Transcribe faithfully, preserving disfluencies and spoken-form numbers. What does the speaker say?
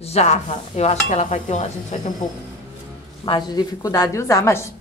Jarra. Eu acho que ela vai ter, a gente vai ter um pouco mais de dificuldade de usar, mas